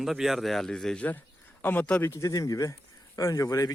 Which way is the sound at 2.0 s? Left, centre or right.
Left.